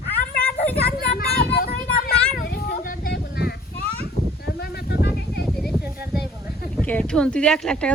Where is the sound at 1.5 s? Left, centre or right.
Left.